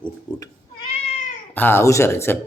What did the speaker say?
उठ उठ. हा, हुशार आहे, चल.